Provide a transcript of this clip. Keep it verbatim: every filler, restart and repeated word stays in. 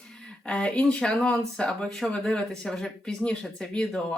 Е, Інші анонси, або якщо ви дивитеся вже пізніше це відео,